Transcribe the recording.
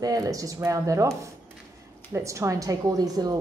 There, let's just round that off. Let's try and take all these little